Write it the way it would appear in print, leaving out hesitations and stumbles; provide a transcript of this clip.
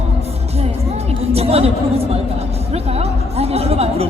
네, 상황이 뭔데요? 잠깐만요, 물어보지 말까요? 그럴까요? 아, 그냥 물어봐요.